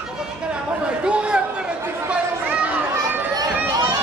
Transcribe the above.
お前どうやったらスパイダーマン。